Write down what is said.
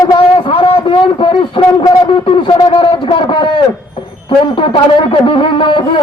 যায়, সারাদিন পরিশ্রম করে 200-300 টাকা রোজগার করে, কিন্তু তাদেরকে বিভিন্ন।